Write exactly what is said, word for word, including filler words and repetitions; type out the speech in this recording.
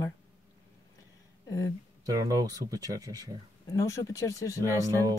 Uh, There are no superchargers here. No superchargers in There are Iceland.